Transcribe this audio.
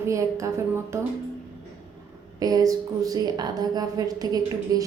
এক কাপের মতো, পেঁয়াজ কুচি আধা কাপের থেকে একটু বেশি।